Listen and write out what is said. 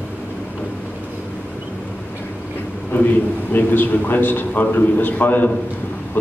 Do we make this request or do we aspire for